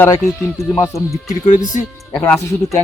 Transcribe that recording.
2.5 KG 3 KG মাছ আমি বিক্রি করে দিছি। এখন আছে শুধু।